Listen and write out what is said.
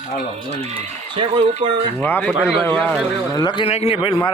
છે કોઈ ઉપર હવે? વાહ પટેલભાઈ વાહ, લખી નાખી ભાઈ મારા.